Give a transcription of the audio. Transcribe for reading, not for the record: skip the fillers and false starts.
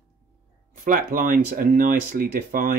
Flap lines are nicely defined.